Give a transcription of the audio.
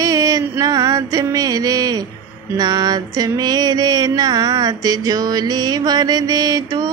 नाथ मेरे नाथ मेरे नाथ, झोली भर दे तू।